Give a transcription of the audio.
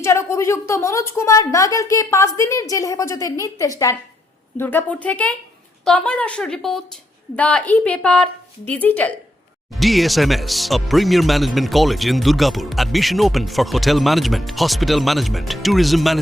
বিচারক অভিযুক্ত মনোজ কুমার নাগেলকে 5 দিনের জেল হেফাজতের নির্দেশ দেন। দুর্গাপুর থেকে তন্ময় দাসের report, the E paper digital. DSMS, a premier management college in Durgapur. Admission open for hotel management, hospital management, tourism management.